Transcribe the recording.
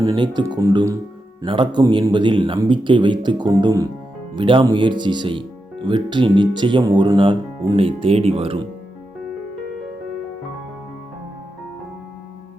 நினைத்து கொண்டும் நடக்கும் என்பதில் நம்பிக்கை வைத்து கொண்டும் விடாமுயற்சி செய். வெற்றி நிச்சயம் ஒரு நாள் உன்னை தேடி வரும்.